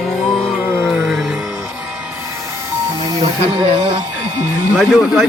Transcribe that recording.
ทำไมมีรอยคันแดงๆวะ รอยดูดรอย